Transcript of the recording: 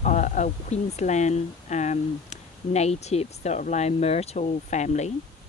A Queensland native sort of like myrtle family.